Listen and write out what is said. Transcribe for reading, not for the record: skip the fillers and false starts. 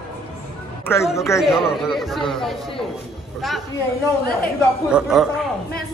Crazy, go crazy. Hold on. She ain't know nothing. You got pushed 3 times.